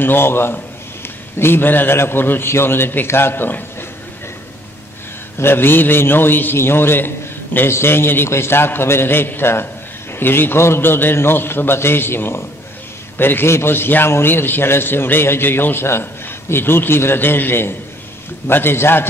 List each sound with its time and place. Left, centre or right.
0.0 s a man's voice: left
5.4 s a man's voice: left